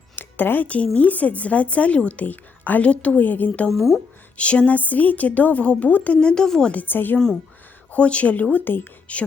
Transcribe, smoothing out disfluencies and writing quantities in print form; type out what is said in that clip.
Третій місяць зветься лютий, а лютує він тому, що на світі довго бути не доводиться йому. Хоче лютий, щоб